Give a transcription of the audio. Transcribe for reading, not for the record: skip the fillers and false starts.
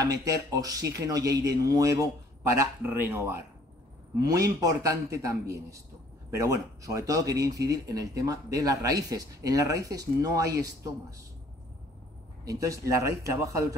Meter oxígeno y aire nuevo para renovar. Muy importante también esto. Pero bueno, sobre todo quería incidir en el tema de las raíces. En las raíces no hay estomas. Entonces la raíz trabaja de otra